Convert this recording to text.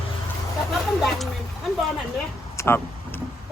แต่พักมันดังนี่มันบอนั่นเนี่ย ครับ